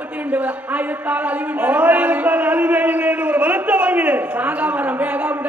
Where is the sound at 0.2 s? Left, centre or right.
Right.